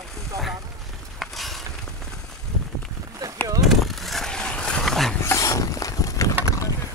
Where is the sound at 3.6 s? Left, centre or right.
Centre.